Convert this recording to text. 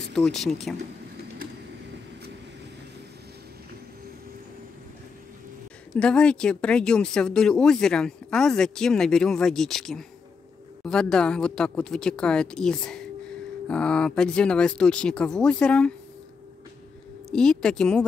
Источнике. Давайте пройдемся вдоль озера, а затем наберем водички. Вода вот так вот вытекает из подземного источника в озеро. И таким образом.